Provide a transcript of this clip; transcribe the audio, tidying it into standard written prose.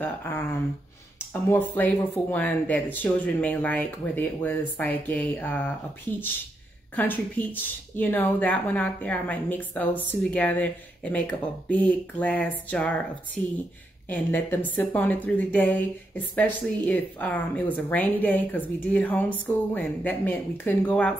A more flavorful one that the children may like, whether it was like a peach, country peach, you know, that one out there. I might mix those two together and make up a big glass jar of tea and let them sip on it through the day, especially if it was a rainy day, because we did homeschool and that meant we couldn't go.